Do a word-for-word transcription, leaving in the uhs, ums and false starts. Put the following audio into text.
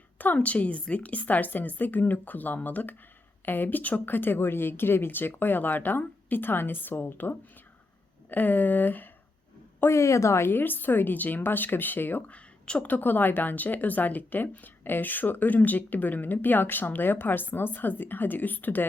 Tam çeyizlik, isterseniz de günlük kullanmalık. Ee, birçok kategoriye girebilecek oyalardan bir tanesi oldu. Ee, oyaya dair söyleyeceğim başka bir şey yok. Çok da kolay bence. Özellikle e, şu örümcekli bölümünü bir akşamda yaparsınız. Hadi, hadi üstü de.